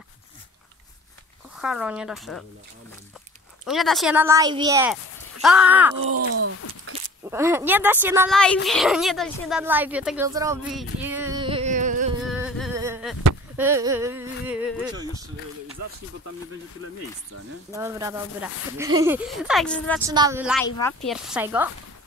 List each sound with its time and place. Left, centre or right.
1.6 s speech: centre
3.6 s speech: centre
6.1 s groan: right
7.2 s speech: centre
12.2 s insect: centre
13.6 s speech: centre
17.7 s speech: centre
20.0 s speech: centre
20.6 s speech: centre